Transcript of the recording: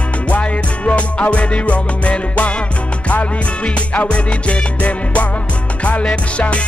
White rum, away the rum men want. Cali weed, away the jet them want. Collection.